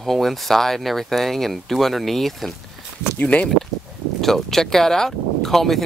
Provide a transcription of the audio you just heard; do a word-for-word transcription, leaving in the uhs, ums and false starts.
Whole inside and everything, and do underneath, and you name it. So check that out. Call me.